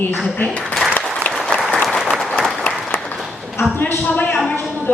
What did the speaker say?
সাথে। আপনারা সবাই আমার জন্য।